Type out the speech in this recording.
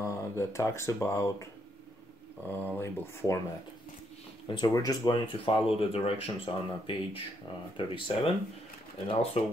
that talks about label format. And so we're just going to follow the directions on page 37. And also